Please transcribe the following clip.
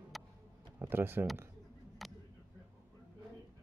A tras încă.